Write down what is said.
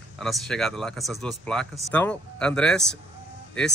A nossa chegada lá com essas duas placas. Então, Andrés, esse